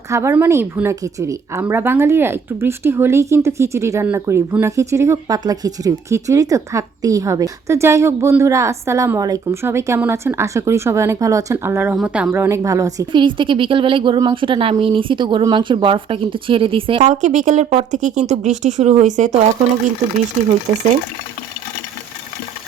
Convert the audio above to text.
খাবার মানেই ভুনা খিচুড়ি। আমরা বাঙালিরা একটু বৃষ্টি হলেই কিন্তু খিচুড়ি রান্না করি, ভুনা খিচুড়ি হোক পাতলা খিচুড়ি হোক, খিচুড়ি তো থাকতেই হবে। তো যাই হোক বন্ধুরা, আসসালামু আলাইকুম। সবাই কেমন আছেন? আশা করি সবাই অনেক ভালো আছেন। আল্লাহর রহমতে আমরা অনেক ভালো আছি। ফ্রিজ থেকে বিকেলবেলায় গরুর মাংসটা নামিয়ে নিছি, তো গরুর মাংসের বরফটা কিন্তু ছেড়ে দিছে। কালকে বিকেলের পর থেকে কিন্তু বৃষ্টি শুরু হয়েছে, তো এখনো কিন্তু বৃষ্টি হইতেছে।